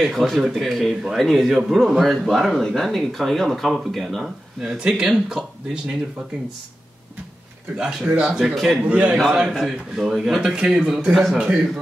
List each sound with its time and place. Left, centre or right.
0.0 s speech: centre
7.7 s a man's voice: centre
8.5 s speech: centre
8.8 s a man's voice: centre